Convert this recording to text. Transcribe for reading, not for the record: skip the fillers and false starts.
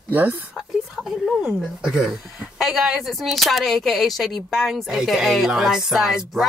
Yes? Leave her alone. Okay. Hey guys, it's me, Sade, aka Shady Bangs, aka Life Size.